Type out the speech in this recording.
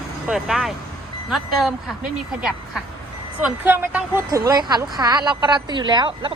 เปิดได้ น็อตเดิมค่ะ ไม่มีขยับค่ะ ส่วนเครื่องไม่ต้องพูดถึงเลยค่ะ ลูกค้าเราการันตีอยู่แล้วรับ